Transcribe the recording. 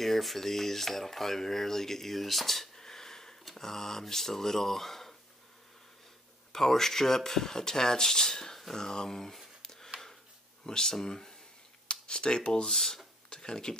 Here for these, that'll probably rarely get used. Just a little power strip attached with some staples to kind of keep